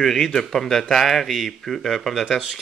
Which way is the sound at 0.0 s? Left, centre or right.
Centre.